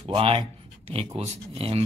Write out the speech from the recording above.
Y equals